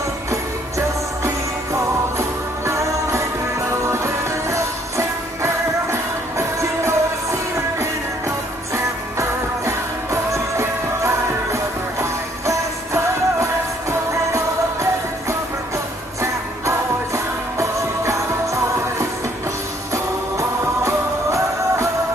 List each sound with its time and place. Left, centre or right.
0.3 s jingle bell: right
3.8 s music: right
8.7 s music: right
16.2 s jingle bell: right
19.9 s music: right